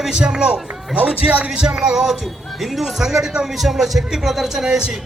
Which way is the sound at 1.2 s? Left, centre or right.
Right.